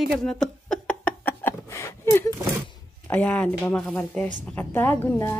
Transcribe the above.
Sticker na to. Ayan, di ba mga kamarites? Nakatago na.